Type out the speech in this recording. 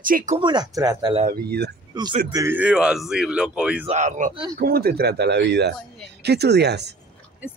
Che, ¿cómo las trata la vida? No sé, este video así, loco bizarro. ¿Cómo te trata la vida? Muy bien. ¿Qué estudias?